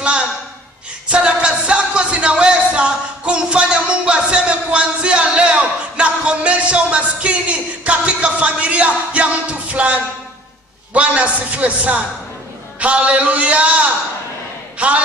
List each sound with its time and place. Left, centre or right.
1.0 s music: centre
10.9 s a man's voice: centre